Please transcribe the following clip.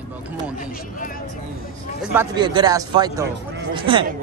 Bro, come on, gangster. It's about to be a good ass fight though.